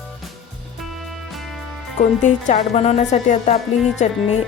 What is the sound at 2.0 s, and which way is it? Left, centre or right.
Speech, left.